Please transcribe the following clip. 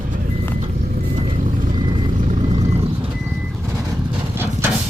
(no speech)